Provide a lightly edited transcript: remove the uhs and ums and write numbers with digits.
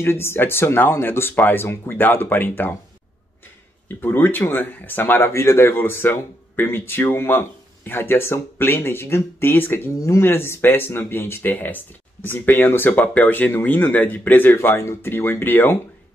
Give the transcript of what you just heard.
Adicional, né, dos pais, um cuidado parental. E por último, né, essa maravilha da evolução permitiu uma irradiação plena e gigantesca de inúmeras espécies no ambiente terrestre, desempenhando o seu papel genuíno, né, de preservar e nutrir o embrião.